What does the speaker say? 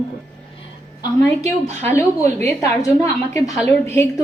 আমায় কেউ ভালো বলবে তার জন্য আমাকে ভালোর ভেক।